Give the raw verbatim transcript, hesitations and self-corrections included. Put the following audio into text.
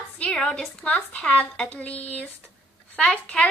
Zero, this must have at least five calories.